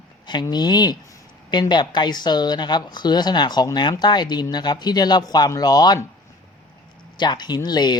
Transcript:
แห่งนี้เป็นแบบไกเซอร์นะครับ คือลักษณะของน้ำใต้ดินนะครับ ที่ได้รับความร้อน จากหินเหล